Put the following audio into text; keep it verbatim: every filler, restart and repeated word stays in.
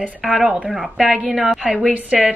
this at all. They're not baggy enough, high-waisted.